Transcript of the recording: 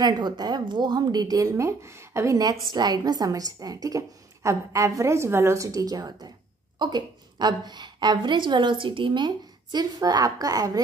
होता है वो हम डिटेल में अभी नेक्स्ट स्लाइड में समझते हैं, ठीक है। अब एवरेज वेलोसिटी क्या होता है? ओके, अब एवरेज वेलोसिटी में सिर्फ आपका एवरेज।